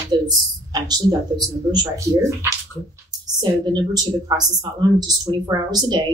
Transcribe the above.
I actually got those numbers right here. Okay. So the number to the crisis hotline, which is 24 hours a day,